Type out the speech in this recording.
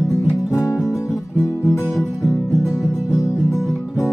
(no speech)